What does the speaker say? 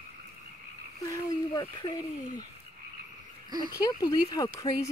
Wow, you are pretty. I can't believe how crazy